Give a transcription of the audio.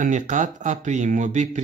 النقاط A' و B'.